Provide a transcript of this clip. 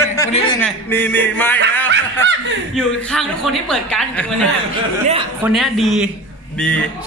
คนนี้เป็นยังไง นี่นี่มาอีกแล้ว อยู่ข้างทุกคนที่เปิดการ์ดจริงๆวันเนี้ย เนี่ยคนเนี้ยดี ดี